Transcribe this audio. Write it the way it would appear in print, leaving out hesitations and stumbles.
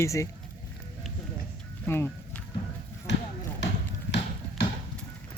Easy.